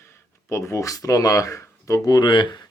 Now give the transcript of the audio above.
Po dwóch stronach do góry.